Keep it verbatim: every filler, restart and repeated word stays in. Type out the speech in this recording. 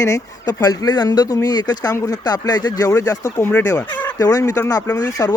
नाही, तर फर्टिलाइज अंडं तुम्ही एकच काम करू शकता, आपल्या याच्यात जेवढे जास्त कोंबडे ठेवा तेवढे मित्रांनो आपल्यामध्ये सर्व.